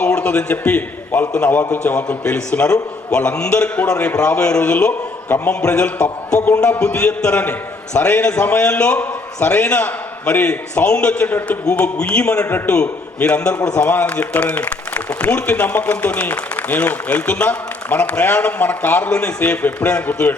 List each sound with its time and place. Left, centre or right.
0.0 s a man's voice: left